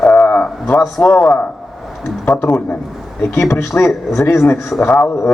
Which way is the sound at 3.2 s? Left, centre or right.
Left.